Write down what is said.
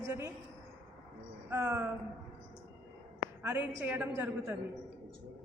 Surgery arrange చేయడం జరుగుతుంది.